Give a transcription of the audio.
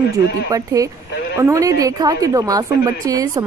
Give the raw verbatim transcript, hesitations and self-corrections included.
Duty पर थे। उन्होंने देखा कि दो मासूम बच्चे।